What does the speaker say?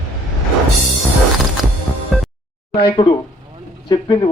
నాయకుడు చెప్పింది.